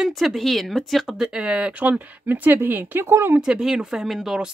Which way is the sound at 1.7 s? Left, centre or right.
Right.